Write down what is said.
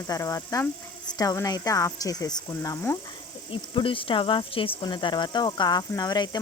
తర్వాత స్టవ్ని అయితే ఆఫ్ చేసేసుకుందాము. ఇప్పుడు స్టవ్ ఆఫ్ చేసుకున్న తర్వాత ఒక half an hour అయితే.